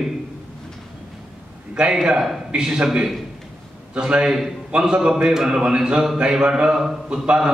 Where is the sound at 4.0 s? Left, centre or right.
Right.